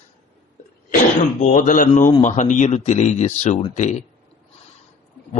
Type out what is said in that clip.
బోధలను మహనీయులు తెలియజేస్తూ ఉంటే.